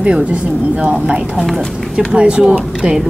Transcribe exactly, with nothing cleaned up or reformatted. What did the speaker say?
被我就是你知道买通了，就跑来说对。